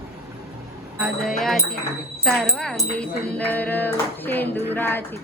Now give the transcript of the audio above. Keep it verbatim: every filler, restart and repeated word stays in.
जयाची सर्वांगी सुंदर शेंदुराची.